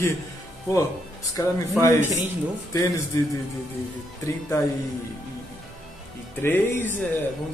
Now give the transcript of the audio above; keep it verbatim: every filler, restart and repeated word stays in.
Pô, os caras me faz Hum, cheirinho de novo. Tênis de, de, de, de, de trinta e três, é, vamos